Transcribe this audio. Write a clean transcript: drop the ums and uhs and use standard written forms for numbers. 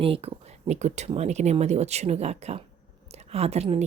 నీకు, నీ కుటుంబానికి నెమ్మది వచ్చునుగాక. ఆదరణ.